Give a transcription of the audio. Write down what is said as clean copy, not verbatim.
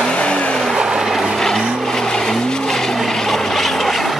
(no speech)